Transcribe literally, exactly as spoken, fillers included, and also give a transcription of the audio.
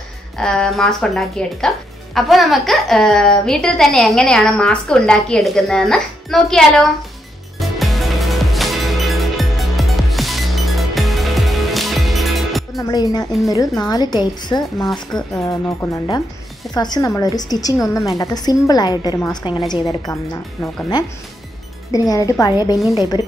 Mask ഉണ്ടാക്കിയെടുക്കാം. അപ്പോൾ നമുക്ക് വീട്ടിൽ തന്നെ എങ്ങനെയാണ് മാസ്ക് ഉണ്ടാക്കിയെടുക്കുന്നതെന്ന് നോക്കിയാലോ. നമ്മൾ ഇന്ന് ഇന്നൊരു നാല് ടൈപ്സ് മാസ്ക് നോക്കുന്നുണ്ട്. ഫസ്റ്റ് നമ്മളൊരു സ്റ്റിച്ചിങ് ഒന്നും വേണ്ടാത്ത സിമ്പിളായിട്ടൊരു മാസ്ക് എങ്ങനെ ചെയ്തെടുക്കാം എന്ന് നോക്കുന്നത്. ഇതിന് ഞാനൊരു പഴയ ബനിയൻ ടൈപ്പ് ഒരു